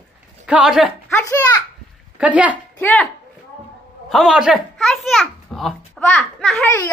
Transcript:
可好吃？好吃。可甜？甜。好不好吃？好吃。好。爸爸，那还有一个。